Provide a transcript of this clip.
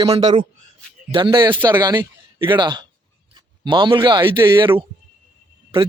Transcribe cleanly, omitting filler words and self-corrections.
ఏమంటారు, దండ వేస్తారు. కానీ ఇక్కడ మామూలుగా అయితే వేయరు.